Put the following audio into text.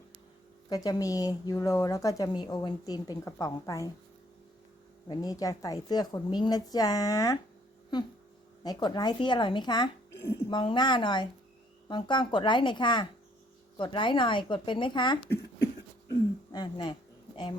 ก็จะมียูโรแล้วก็จะมีโอวัลตินเป็นกระป๋องไป วันนี้จะใส่เสื้อขนมิงนะจ๊ะ ไหนกดไลค์ซิอร่อยไหมคะ มองหน้าหน่อย มองกล้องกดไลค์หน่อยค่ะ กดไลค์หน่อย กดเป็นไหมคะ อ่ะไหนแอม